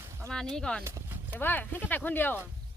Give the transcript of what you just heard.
ประมาณนี้ก่อน แต่ว่าให้แกตัดคนเดียวเหรอ?